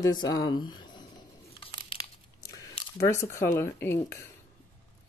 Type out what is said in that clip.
This VersaColor ink.